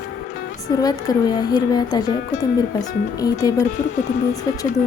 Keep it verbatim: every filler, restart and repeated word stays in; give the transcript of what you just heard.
सुरुवात करूया हिरव्या ताज्या कोथिंबीरपासून. इथे भरपूर कोथिंबीर स्वच्छ धुवून.